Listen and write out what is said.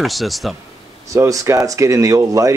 System. So Scott's getting the old lighting.